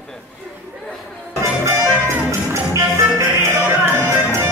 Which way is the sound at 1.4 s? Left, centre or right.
Right.